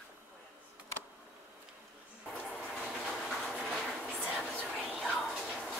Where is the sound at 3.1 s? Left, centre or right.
Centre.